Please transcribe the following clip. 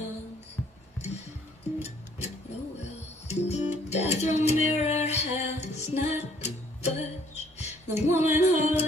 No will. Bathroom mirror has not budged. The woman who